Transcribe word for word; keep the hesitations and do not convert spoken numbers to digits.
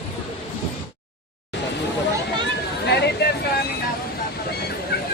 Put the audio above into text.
Narita Swami.